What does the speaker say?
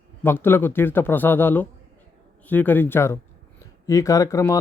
భక్తులకు తీర్థ ప్రసాదాలు స్వీకరించారు. ఈ కార్యక్రమాలు.